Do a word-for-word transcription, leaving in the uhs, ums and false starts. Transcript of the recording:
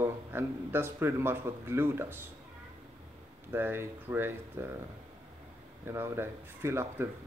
And that's pretty much what glue does. They create, uh, you know, they fill up the